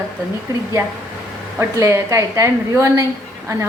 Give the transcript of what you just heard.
તો નીકળી ગયા, એટલે કાંઈ ટાઈમ રહ્યો નહીં. અને.